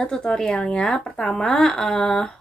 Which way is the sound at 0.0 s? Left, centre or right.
Centre.